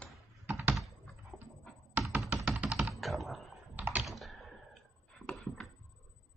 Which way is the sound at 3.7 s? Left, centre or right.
Centre.